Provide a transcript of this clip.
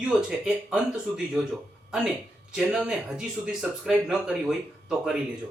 Video છે એ અંત સુધી જોજો અને ચેનલને હજી સુધી સબસ્ક્રાઇબ ન કરી હોય તો કરી લેજો.